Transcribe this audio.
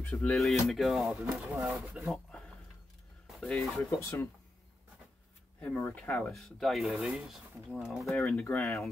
Of lily in the garden as well, but they're not these. We've got some Hemerocallis, the daylilies as well. They're in the ground.